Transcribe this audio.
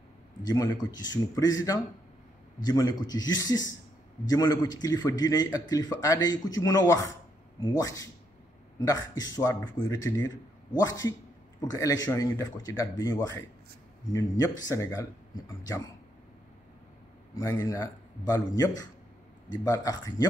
Jëmale ko ci sunu président, jëmale ko ci justice, jëmale ko ci kilifa diine yi ak kilifa aada yi. Ku ci mën a wax mu wax ci, ndax histoire daf koy retenir, wax ci pour que élection yi ñu def ko ci date bi ñuy waxee, ñun ñëpp Sénégal ñu am jàmm. Maa ngi naa balu ñëpp, di baal àq ñëpp.